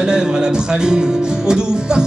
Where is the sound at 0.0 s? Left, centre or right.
Right.